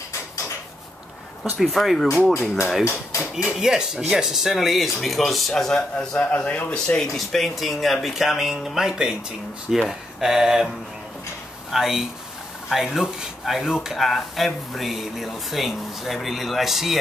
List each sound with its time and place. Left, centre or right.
1.6 s speech: centre
2.8 s speech: left
3.4 s speech: centre
6.1 s speech: left
7.0 s speech: centre
11.7 s speech: centre